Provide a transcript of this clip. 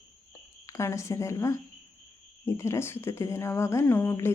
ಕಾಣಿಸ್ತಿದೆ ಅಲ್ವಾ? ಈ ಥರ ಸುತ್ತುತ್ತಿದ್ದೇನೆ. ಆವಾಗ ನೋಡಲಿಕ್ಕೆ.